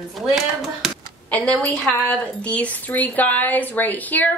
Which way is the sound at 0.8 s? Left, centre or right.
Centre.